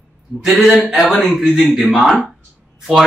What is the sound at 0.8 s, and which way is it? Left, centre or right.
Speech, centre.